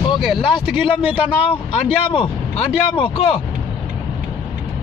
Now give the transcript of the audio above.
Okay, last kilometer now. Andiamo, andiamo, go.